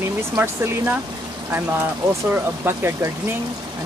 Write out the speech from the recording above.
Name is Marcelina. I'm an author of Backyard Gardening.